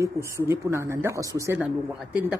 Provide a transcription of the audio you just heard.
Kosone mpona na ndako ya social nalongwaka te. Ndako.